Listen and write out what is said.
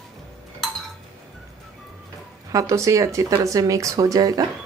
हाथों से ही अच्छी तरह से मिक्स हो जाएगा।